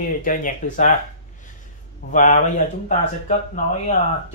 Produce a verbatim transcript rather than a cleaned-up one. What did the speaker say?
Chơi nhạc từ xa. Và bây giờ chúng ta sẽ kết nối.